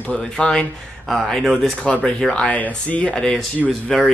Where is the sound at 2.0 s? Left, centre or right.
Centre.